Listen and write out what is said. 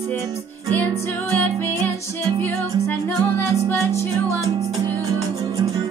Tips into every inch of you, 'cause I know that's what you want me to do.